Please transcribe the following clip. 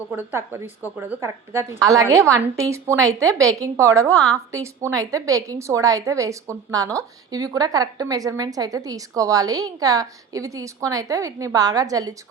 తీసుకోకూడదు, తక్కువ తీసుకోకూడదు, కరెక్ట్గా. అలాగే 1 టీ స్పూన్ అయితే baking powder, half tea spoon అయితే బేకింగ్ సోడా అయితే వేసుకుంటున్నాను. ఇవి కూడా కరెక్ట్ మెజర్మెంట్స్ అయితే తీసుకోవాలి. ఇంకా ఇవి తీసుకొని అయితే వీటిని బాగా జల్లించుకోవాలి.